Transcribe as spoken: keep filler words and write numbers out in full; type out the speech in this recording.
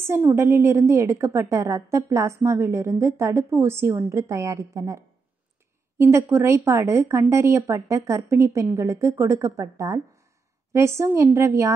உடலிலிருந்து எடுக்கப்பட்ட இரத்த பிளாஸ்மாவிலிருந்து தடுப்பு ஊசி ஒன்று தயாரித்தனர். இந்த குறைபாடு கண்டறியப்பட்ட கர்ப்பிணி பெண்களுக்கு கொடுக்கப்பட்டால் ரெசுங் என்ற வியாதி.